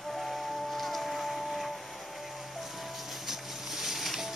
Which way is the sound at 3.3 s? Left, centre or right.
Centre.